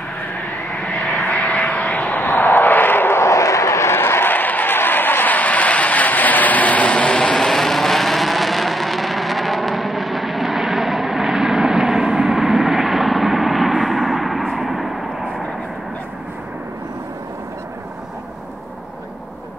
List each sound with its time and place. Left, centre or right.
1.2 s vehicle: left
2.1 s vehicle: left
3.3 s vehicle: left
3.9 s vehicle: left
7.3 s vehicle: centre